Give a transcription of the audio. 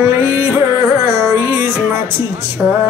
Labor is my teacher.